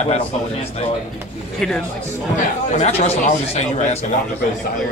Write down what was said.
Battle Poet in his thing. He did. Yeah. I mean, I trust him. I was just saying you were asking.